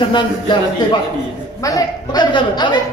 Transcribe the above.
Senang jalan bebas. Balik. Bukan, bukan, balik.